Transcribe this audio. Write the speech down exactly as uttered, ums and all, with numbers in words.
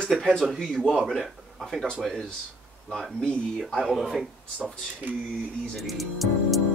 Depends on who you are, innit? I think that's what it is. Like me, I overthink stuff too easily.